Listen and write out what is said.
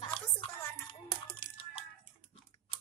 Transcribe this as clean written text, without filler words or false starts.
Aku suka warna ungu.